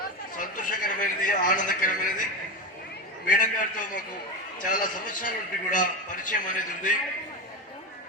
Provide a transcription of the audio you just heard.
సంతోషకరమైనది, ఆనందకరమైనది. Madam గారితో మాకు చాలా సంవత్సరాల నుండి కూడా పరిచయం అనేది ఉంది.